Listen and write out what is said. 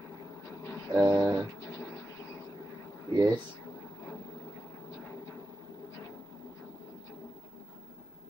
Yes.